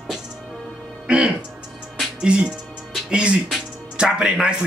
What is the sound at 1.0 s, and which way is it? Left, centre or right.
Music, centre.